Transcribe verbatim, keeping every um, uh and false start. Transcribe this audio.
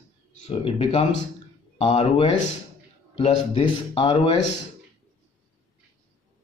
So it becomes R O S plus this R O S.